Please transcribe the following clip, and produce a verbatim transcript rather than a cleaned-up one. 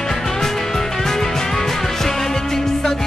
J'ai même été syndiqué.